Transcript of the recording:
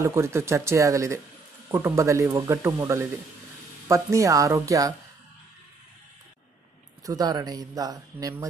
ಕುರಿತು ಚರ್ಚೆಯಾಗಲಿದೆ. ಕುಟುಂಬದಲ್ಲಿ ಒಗ್ಗಟ್ಟು ಮೂಡಲಿದೆ. ಪತ್ನಿಯ ಆರೋಗ್ಯ ಸುಧಾರಣೆಯಿಂದ ನೆಮ್ಮದಿ.